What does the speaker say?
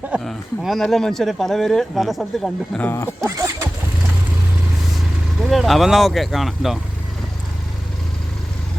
അങ്ങനെ നല്ല മനുഷ്യരെ പല പേര് പല സ്ഥലത്ത് കണ്ടു. അപ്പം എന്നാൽ ഓക്കെ, കാണാം കേട്ടോ.